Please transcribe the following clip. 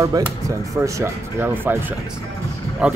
Bet and first shot. We have 5 shots. Okay.